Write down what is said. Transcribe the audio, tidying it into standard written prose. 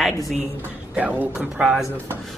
Magazine that will comprise of